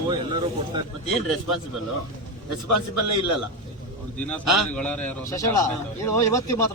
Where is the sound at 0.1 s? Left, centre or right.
Centre.